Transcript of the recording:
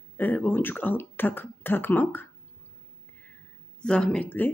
Boncuk takmak zahmetli.